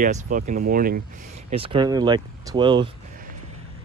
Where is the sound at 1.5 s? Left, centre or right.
Centre.